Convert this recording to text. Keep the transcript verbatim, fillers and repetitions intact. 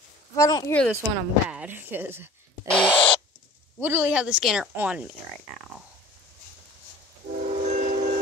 If I don't hear this one, I'm bad, because I literally have the scanner on me right now.